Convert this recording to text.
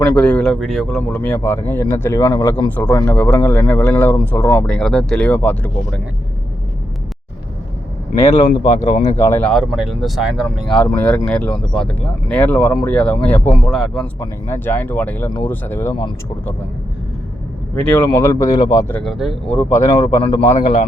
பதிவுகளை வீடியோக்களை முழுமையாக பாருங்கள். என்ன தெளிவான விளக்கம் சொல்கிறோம், என்ன விவரங்கள், என்ன விலை நிலவரம் சொல்கிறோம் அப்படிங்கிறத தெளிவாக பார்த்துட்டு கூப்பிடுங்க. நேரில் வந்து பார்க்குறவங்க காலையில் 6 மணிலேருந்து சாயந்தரம் நீங்கள் 6 மணி வரைக்கும் நேரில் வந்து பார்த்துக்கலாம். நேரில் வர முடியாதவங்க எப்பவும் போல் அட்வான்ஸ் பண்ணிங்கன்னா ஜாயிண்ட் வாடகையில் 100% அனுப்பிச்சி கொடுத்துட்றாங்க. வீடியோவில் முதல் பதிவில் பார்த்துருக்கிறது ஒரு 11-12 மாதங்களான.